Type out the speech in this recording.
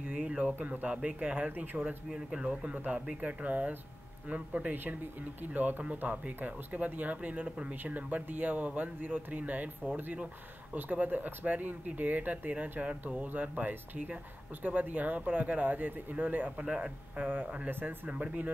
UAE law के मुताबिक है। हेल्थ इंश्योरेंस भी उनके लॉ के मुताबिक है। ट्रांसपोर्टेशन भी इनकी लॉ के मुताबिक है। उसके बाद यहाँ पर इन्होंने परमिशन नंबर दिया वो 103940। उसके बाद एक्सपायरी इनकी डेट है 13/4/2022, ठीक है। उसके बाद यहाँ पर अगर आ जाए तो इन्होंने अपना लाइसेंस नंबर भी इन्होंने।